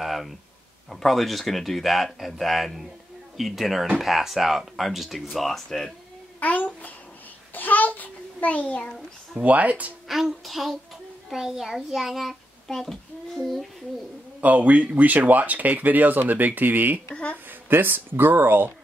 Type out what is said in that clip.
I'm probably just going to do that and then eat dinner and pass out. I'm just exhausted. And cake videos. What? And cake videos on a big TV. Oh, we should watch cake videos on the big TV? Uh-huh. This girl